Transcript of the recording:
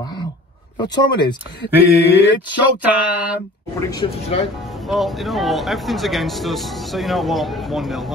Wow. What time it is? It's showtime! Prediction for today? Well, you know what? Everything's against us, so you know what? 1-0.